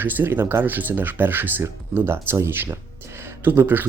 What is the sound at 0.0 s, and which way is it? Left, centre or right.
Speech, right.